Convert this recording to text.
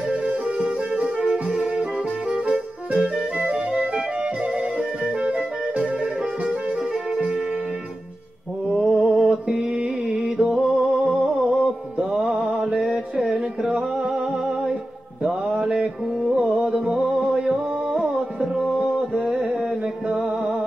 Отидов далечен крај, далеку од мојот роден крај.